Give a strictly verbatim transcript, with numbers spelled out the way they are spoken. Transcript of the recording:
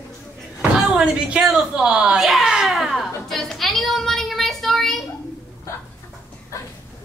I want to be camouflaged. Yeah! Does anyone want to hear my story?